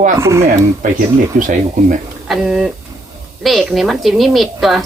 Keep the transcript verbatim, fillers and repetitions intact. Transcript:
ว่าคุณแม่ไปเห็นเลขอยู่ไสกับคุณแม่ อันเลขนี่มันสินิมิตตัว